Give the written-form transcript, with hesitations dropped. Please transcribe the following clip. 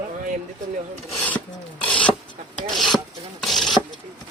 8, 9 నిమిషాలు. కరెక్ట్గా.